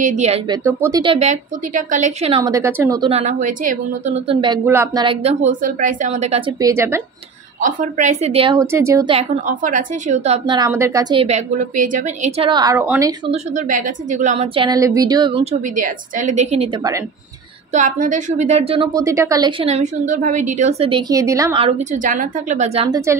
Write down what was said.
দিয়ে আসবে। তো প্রতিটা ব্যাগ, প্রতিটা কালেকশন আমাদের কাছে নতুন আনা হয়েছে এবং নতুন নতুন ব্যাগগুলো আপনারা একদম হোলসেল প্রাইসে আমাদের কাছে পেয়ে যাবেন। অফার প্রাইসে দেওয়া হচ্ছে, যেহেতু এখন অফার আছে সেহেতু আপনারা আমাদের কাছে এই ব্যাগগুলো পেয়ে যাবেন। এছাড়াও আরও অনেক সুন্দর সুন্দর ব্যাগ আছে যেগুলো আমার চ্যানেলে ভিডিও এবং ছবি দেওয়া আছে, চাইলে দেখে নিতে পারেন। তো আপনাদের সুবিধার জন্য প্রতিটা কালেকশন আমি সুন্দরভাবে ডিটেলসে দেখিয়ে দিলাম। আরও কিছু জানার থাকলে বা জানতে চাইলে।